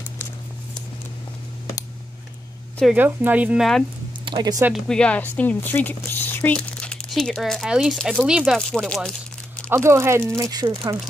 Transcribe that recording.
There we go. Not even mad. Like I said, we got a stinking secret rare. At least I believe that's what it was. I'll go ahead and make sure I'm